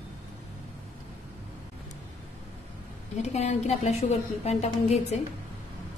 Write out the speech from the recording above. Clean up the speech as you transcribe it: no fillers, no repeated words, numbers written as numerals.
या ठिकाणी आणखीन आपल्याला शुगर पाणी टाकून घ्यायचं आहे.